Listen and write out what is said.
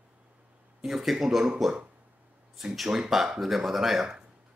E eu fiquei com dor no corpo. Senti o impacto da demanda na época.